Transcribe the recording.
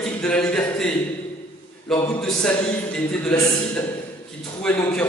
De la liberté. Leur goutte de salive était de l'acide qui trouait nos cœurs.